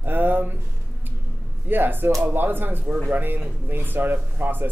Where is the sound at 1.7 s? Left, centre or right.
Right.